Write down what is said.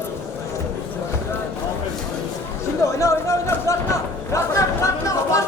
Şimdi oyna oyna oyna, bırakma. Bırakma bırakma.